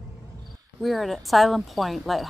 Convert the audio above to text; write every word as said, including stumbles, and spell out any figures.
We are at Asylum Point Lighthouse.